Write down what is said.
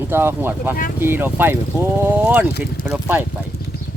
ต่อหวดวะขี่รถไฟไปพูนขึ้นรถไฟไป